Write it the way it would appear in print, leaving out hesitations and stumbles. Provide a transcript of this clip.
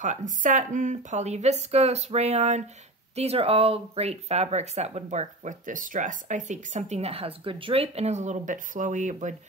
Cotton satin, polyviscose, rayon. These are all great fabrics that would work with this dress. I think something that has good drape and is a little bit flowy would